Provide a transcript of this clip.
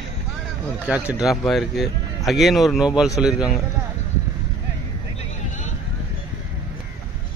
ஒரு catch drop ஆகிருக்கு. Again ஒரு நோ பால் சொல்லியிருக்காங்க.